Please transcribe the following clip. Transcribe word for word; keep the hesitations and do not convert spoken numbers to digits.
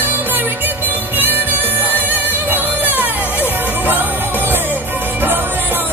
Mary, keep on burning, rolling, rolling, rolling on.